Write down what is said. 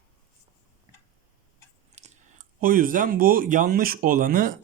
O yüzden bu yanlış olanı.